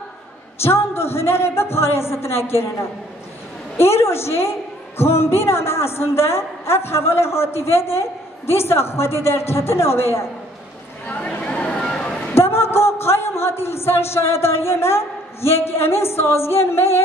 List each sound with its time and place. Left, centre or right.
0.6 s a woman's voice: left
3.7 s a woman's voice: left
11.1 s chatter: centre
12.4 s speech: left